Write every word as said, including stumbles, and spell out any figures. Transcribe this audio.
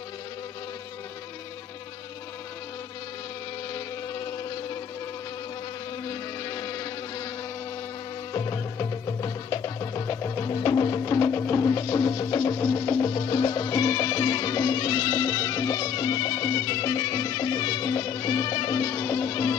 (no speech)